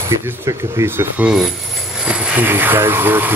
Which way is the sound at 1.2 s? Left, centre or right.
Right.